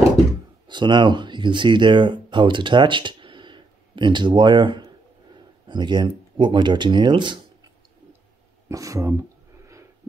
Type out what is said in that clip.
So now you can see there how it's attached into the wire, and again with my dirty nails from